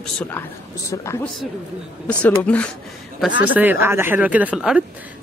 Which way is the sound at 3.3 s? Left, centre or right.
Left.